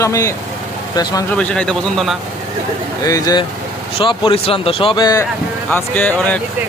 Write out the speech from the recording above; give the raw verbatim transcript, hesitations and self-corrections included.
আমি ফ্রেশ মাংস বেশি খাইতে পছন্দ না। এই যে সব পরিশ্রান্ত, সবে আজকে অনেক।